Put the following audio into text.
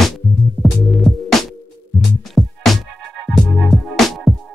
(no speech)